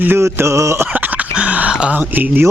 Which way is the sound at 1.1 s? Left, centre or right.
Right.